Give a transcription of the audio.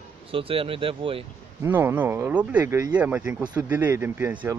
Soția nu-i dă voie. Nu, nu, îl obligă, ia mai timp cu 100 de lei din pensia.